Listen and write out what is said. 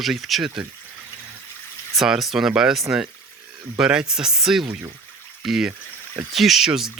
Вчитель. Царство Небесне береться силою, і ті, що